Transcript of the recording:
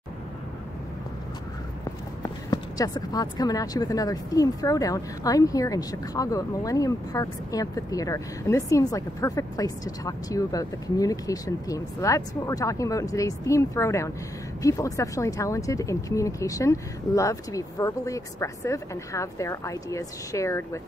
Jessica Potts coming at you with another theme throwdown. I'm here in Chicago at Millennium Park's Amphitheater, and this seems like a perfect place to talk to you about the communication theme. So that's what we're talking about in today's theme throwdown. People exceptionally talented in communication love to be verbally expressive and have their ideas shared with